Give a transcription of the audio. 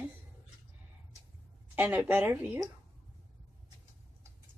And a better view.